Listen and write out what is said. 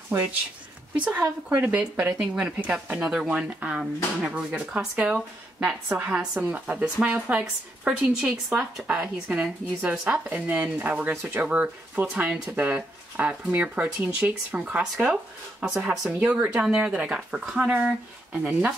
Which we still have quite a bit, but I think we're gonna pick up another one whenever we go to Costco. Matt still has some of this Myoplex protein shakes left. He's gonna use those up, and then we're gonna switch over full time to the Premier Protein Shakes from Costco. Also have some yogurt down there that I got for Connor, and then